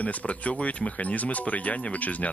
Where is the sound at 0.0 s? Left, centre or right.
Left.